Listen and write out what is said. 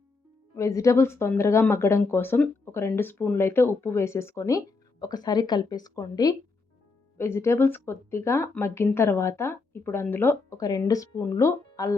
Vegetables తొందరగా మగ్గడం కోసం ఒక 2 స్పూన్లు అయితే ఉప్పు వేసేసుకొని ఒకసారి కలిపేసుకోండి. వెజిటేబుల్స్ కొద్దిగా మగ్గిన తర్వాత ఇప్పుడు అందులో ఒక 2 స్పూన్లు అల్లం.